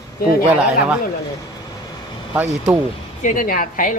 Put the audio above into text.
ปลูกไว้หลายนะวะ ผักอีตู่ เชื่อเจ้าหญ้าไถ